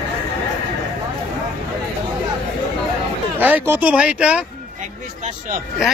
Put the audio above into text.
এই কত ভাই এটা? 1 পিস 500।